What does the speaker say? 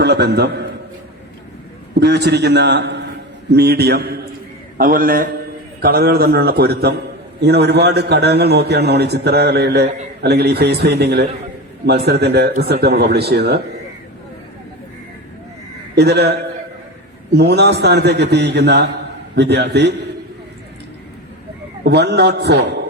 ബന്ധം, ഉപയോഗിച്ചിരിക്കുന്ന മീഡിയം, അതുപോലെ തന്നെ കളറുകൾ തമ്മിലുള്ള പൊരുത്തം, ഇങ്ങനെ ഒരുപാട് ഘടകങ്ങൾ നോക്കിയാണ് നമ്മൾ ഈ ചിത്രകലയിലെ അല്ലെങ്കിൽ ഈ ഫേസ് പെയിന്റിങ്ങിലെ മത്സരത്തിന്റെ റിസൾട്ട് നമ്മൾ പബ്ലിഷ് ചെയ്യുന്നത്. ഇതില് മൂന്നാം സ്ഥാനത്തേക്ക് എത്തിയിരിക്കുന്ന വിദ്യാർത്ഥി 104.